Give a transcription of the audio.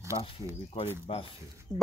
Bafe, we call it Bafe.